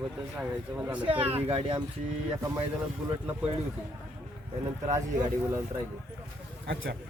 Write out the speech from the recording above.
बद्दल सांगायचं म्हणजे झालं तर ही गाडी आमची एका मैदानात बुलेटला पडली होती, त्यानंतर आज ही गाडी गुलालात राहिली. अच्छा.